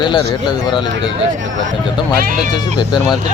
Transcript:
రేట్ల వివరాలు వీడియో తెలుసుకునే ప్రయత్నం చేద్దాం. మార్కెట్ వచ్చేసి పెబ్బేరు మార్కెట్.